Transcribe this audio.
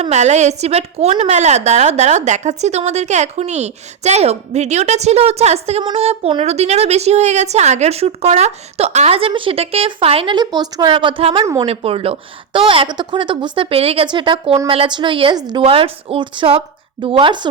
মেলায় এসেছি, বাট কোন মেলা দাঁড়াও দাঁড়াও দেখাচ্ছি তোমাদেরকে এখনই। যাই হোক, ভিডিওটা ছিল হচ্ছে আজ থেকে মনে হয় 15 দিনেরও বেশি হয়ে গেছে আগের শ্যুট করা। তো আজ আমি সেটাকে ফাইনালি পোস্ট করার কথা আমার মনে পড়লো। তো এতক্ষণে তো বুঝতে পেরে গেছো এটা কোন মেলা ছিল। ইয়েস, ডুয়ার্স উৎসব, ডুয়ার্স।